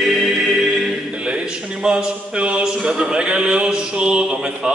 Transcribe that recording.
Ελέησον ημάς ο Θεός, κατά μέγα έλεός σου, δομεθά.